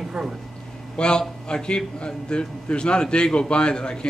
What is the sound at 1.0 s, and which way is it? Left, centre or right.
A man's voice, centre.